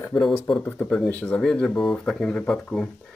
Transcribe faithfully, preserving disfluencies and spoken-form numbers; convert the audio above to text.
Brawo Sportów, to pewnie się zawiedzie, bo w takim wypadku